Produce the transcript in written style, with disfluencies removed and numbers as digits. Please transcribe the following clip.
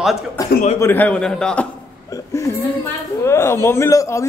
आज मम्मी पर है बने हटा। मम्मी लोग अभी।